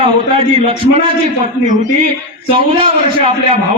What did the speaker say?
होता, जी लक्ष्मणाची पत्नी होती, 14 वर्ष आपल्या भावा.